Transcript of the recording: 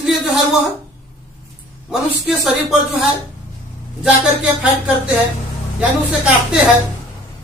इसलिए जो है वह मनुष्य के शरीर पर जो है जाकर के फाइट करते हैं, यानी उसे काटते हैं।